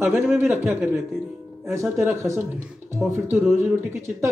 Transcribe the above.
अगन में भी रक्षा कर रहे तेरी, ऐसा तेरा खसम है। और फिर तू रोजी रोटी की चिंता।